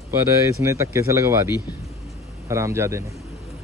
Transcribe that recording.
पर इसने धक्के से लगवा दी हरामजादे ने।